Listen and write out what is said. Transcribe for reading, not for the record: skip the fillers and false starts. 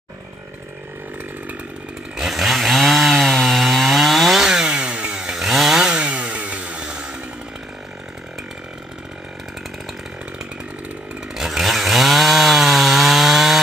(no speech)